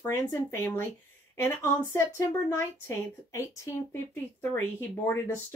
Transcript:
Friends and family. And on September 19th, 1853, he boarded a